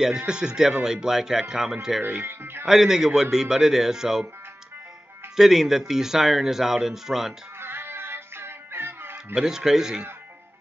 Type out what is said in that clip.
Yeah, this is definitely Black Hat commentary. I didn't think it would be, but it is, so fitting that the siren is out in front. But it's crazy.